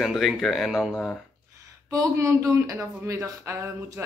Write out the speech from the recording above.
En drinken en dan Pokémon doen. En dan vanmiddag moeten we